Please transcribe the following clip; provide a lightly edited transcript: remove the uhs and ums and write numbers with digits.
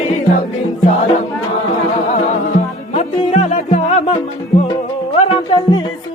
నవ్వించాలమ్మా. Maddirala గ్రామమందు Rampalli.